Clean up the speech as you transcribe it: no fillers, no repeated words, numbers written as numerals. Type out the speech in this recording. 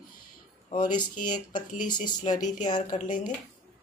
और इसकी एक पतली सी स्लरी तैयार कर लेंगे।